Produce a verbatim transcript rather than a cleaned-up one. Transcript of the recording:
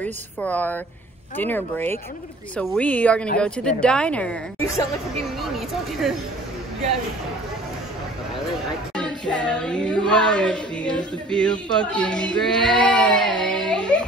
For our dinner break. So we are gonna go to the diner. You sound like fucking Mimi talking to Gabby. I can tell you how it feels to feel fucking great.